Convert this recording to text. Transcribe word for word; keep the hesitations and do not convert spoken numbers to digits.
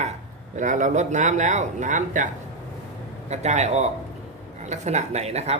เวลาเรารดน้ำแล้วน้ำจะ กระจายออก ลักษณะไหนนะครับ